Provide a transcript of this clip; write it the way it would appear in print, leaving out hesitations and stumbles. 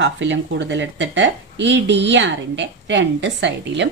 ഹാഫിലും കൂടുതലെടുത്തിട്ട് ഈ DR-ന്റെ രണ്ട് സൈഡിലും.